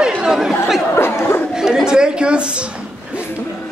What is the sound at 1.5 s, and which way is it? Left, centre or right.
Chatter, centre.